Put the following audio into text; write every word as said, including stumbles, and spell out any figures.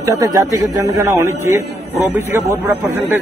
चाहते जाति की जनगणना होनी चाहिए और ओबीसी का बहुत बड़ा परसेंटेज।